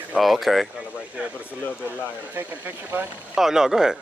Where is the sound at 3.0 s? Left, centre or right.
Right.